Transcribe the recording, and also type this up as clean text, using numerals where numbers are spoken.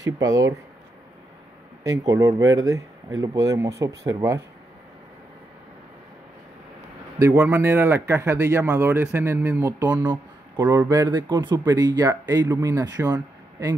Disipador en color verde, ahí lo podemos observar. De igual manera, la caja de llamadores en el mismo tono, color verde, con su perilla e iluminación en